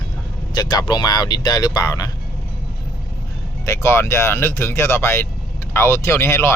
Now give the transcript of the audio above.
จะกลับลงมาเอาดิสได้หรือเปล่านะ แต่ก่อนจะนึกถึงเที่ยวต่อไปเอาเที่ยวนี้ให้รอด